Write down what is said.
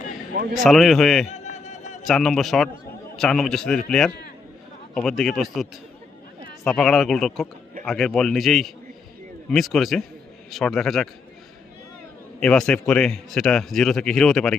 সালনির হয়ে 4 নম্বর শট, 4 নম্বর জার্সিদের প্লেয়ার। অপরদিকে প্রস্তুত সাপাগাড়ার গোলরক্ষক, আগের বল নিজেই মিস করেছে। শট দেখা যাক এবার সেভ করে সেটা জিরো থেকে হিরো হতে পারে।